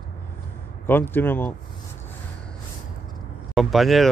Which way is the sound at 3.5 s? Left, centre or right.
Centre.